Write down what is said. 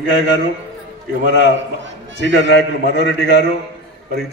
లింగయ్య గారు, మన సీనియర్ నాయకులు మనోహర్ రెడ్డి గారు, మరి.